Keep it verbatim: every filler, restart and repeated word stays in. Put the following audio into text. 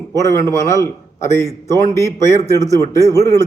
போட வேண்டுமானால் அதை தோண்டி பெயர்த்து எடுத்துவிட்டு வீடுகளுக்கு.